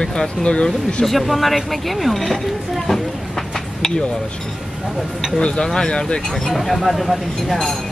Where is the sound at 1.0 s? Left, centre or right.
Centre.